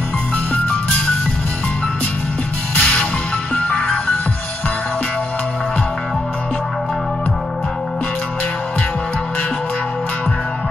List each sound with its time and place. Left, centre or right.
2.8 s music: left